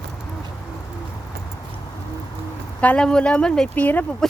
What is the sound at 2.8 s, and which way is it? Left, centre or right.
Speech, left.